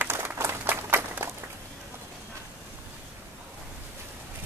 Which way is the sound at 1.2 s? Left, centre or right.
Right.